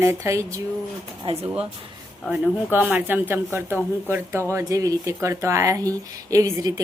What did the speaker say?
થઈ ગયું. આ જુઓ, અને હું કહું અમારે ચમચમ કરતો, હું કરતો, જેવી રીતે કરતો આ અહીં એવી જ રીતે.